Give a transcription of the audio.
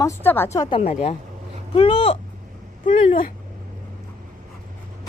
숫자 맞춰왔단 말이야. 블루, 블루 일로 와.